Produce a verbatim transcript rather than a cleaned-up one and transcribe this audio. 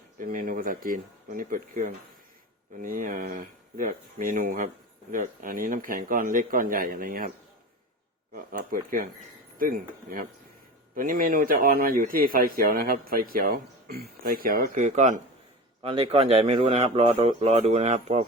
เป็นเมนูภาษาจีน ตัวนี้เปิดเครื่อง ตัวนี้อ่าเลือกเมนูครับ เลือกอันนี้น้ำแข็งก้อนเล็กก้อนใหญ่อะไรเงี้ยครับ ก็เราเปิดเครื่อง ตึ้งนะครับ ตัวนี้เมนูจะ on มาอยู่ที่ไฟเขียวนะครับ ไฟเขียว ไฟเขียวก็คือก้อน ก้อนเล็กก้อนใหญ่ไม่รู้นะครับ รอดูรอดูนะครับเพราะ